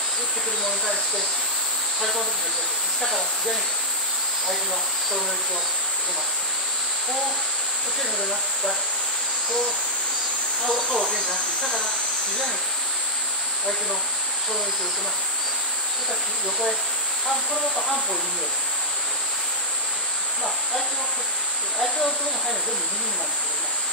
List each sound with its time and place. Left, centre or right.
2.0 s speech: centre
10.6 s speech: centre
10.9 s speech: left